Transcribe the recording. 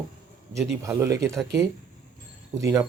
যদি ভালো লেগে থাকে পুদিনা।